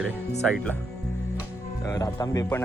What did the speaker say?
साईडला. रातांबे पण.